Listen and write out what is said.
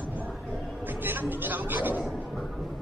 그때는 민주당은 파괴돼요.